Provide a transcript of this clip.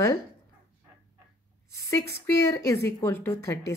6 square is equal to 36.